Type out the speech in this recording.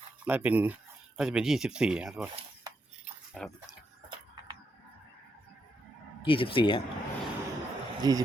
น่าจะเป็น24นะทุกคน นะครับ24ฮะ